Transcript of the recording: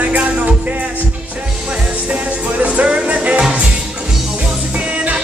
I got no cash. Check my stash, but it's turned to ash. Once again, I